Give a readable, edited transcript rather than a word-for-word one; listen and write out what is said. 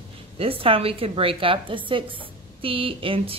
This time we could break up the 60 into